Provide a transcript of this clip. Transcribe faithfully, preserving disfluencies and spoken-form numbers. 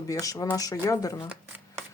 Рубеж. Вона що, ядерна?